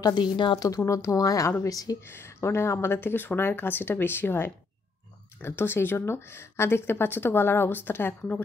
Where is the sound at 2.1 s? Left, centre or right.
Left.